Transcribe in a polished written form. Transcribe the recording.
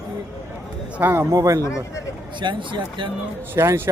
सांगा mobile number. 8698. 86.